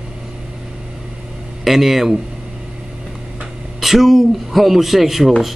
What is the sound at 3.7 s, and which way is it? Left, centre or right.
Speech, centre.